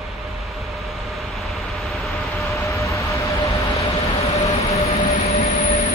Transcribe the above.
(no speech)